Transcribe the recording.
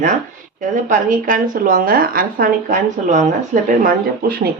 தான். இது வந்து பரங்கிக்காய்னு சொல்லுவாங்க, அரசாணிக்காய்ன்னு சொல்லுவாங்க, சில பேர் மஞ்சள் பூசணிக்காய்.